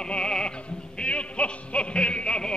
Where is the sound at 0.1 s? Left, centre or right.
Left.